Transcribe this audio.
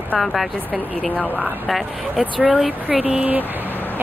But I've just been eating a lot, but it's really pretty.